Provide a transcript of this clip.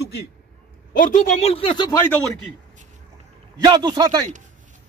کی اردو به ملک نه څه فایده ورکي؟ یاد وساتئ.